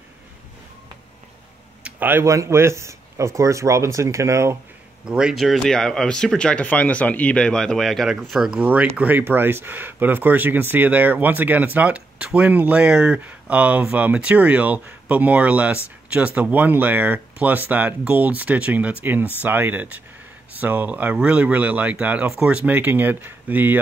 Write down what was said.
I went with, of course, Robinson Cano. Great jersey. I was super jacked to find this on eBay, by the way. I got it for a great, great price. But of course, you can see it there. Once again, it's not twin layer of material, but more or less just the one layer plus that gold stitching that's inside it. So I really, really like that. Of course, making it the